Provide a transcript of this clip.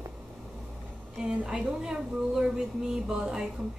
And I don't have ruler with me, but I